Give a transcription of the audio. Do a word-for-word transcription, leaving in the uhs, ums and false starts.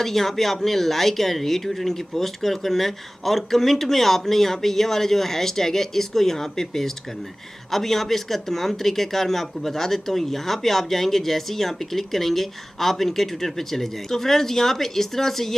यहाँ पे आपने like and retweet उनकी पोस्ट कर करना है और कमेंट में आपने यहाँ पे ये वाला जो हैशटैग है इसको यहाँ पे पेस्ट करना है। अब यहाँ पे इसका तमाम तरीक़ेकार मैं आपको बता देता हूँ। यहाँ पे आप जाएंगे, जैसे ही यहाँ पे क्लिक करेंगे आप इनके ट्विटर पे चले जाएंगे। तो फ्रेंड्स यहाँ पे इस तरह से ये।